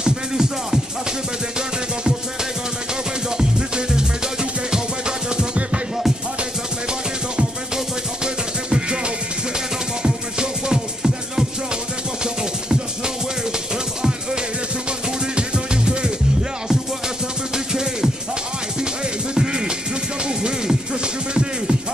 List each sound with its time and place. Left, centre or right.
0.0 s music: centre
3.3 s music: right
8.6 s music: right
10.0 s music: right
15.3 s music: right
19.3 s music: right